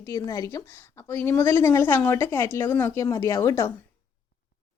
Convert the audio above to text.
ചെയ്യുന്നതായിരിക്കും. അപ്പോൾ ഇനി മുതൽ നിങ്ങൾക്ക് അങ്ങോട്ട് കാറ്റലോഗ് നോക്കിയാൽ മതിയാവും കേട്ടോ.